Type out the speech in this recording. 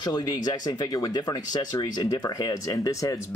The exact same figure with different accessories and different heads, and this head's